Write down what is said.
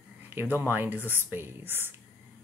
If the mind is a space,